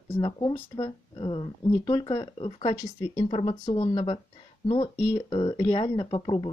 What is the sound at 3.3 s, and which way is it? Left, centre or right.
Speech, left.